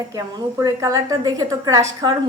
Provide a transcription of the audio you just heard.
কেমন। উপরের কালারটা দেখে তো ক্রাশ খাওয়ার।